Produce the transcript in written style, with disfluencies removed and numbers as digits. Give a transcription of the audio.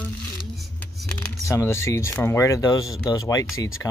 These seeds. Some of the seeds from where did those white seeds come?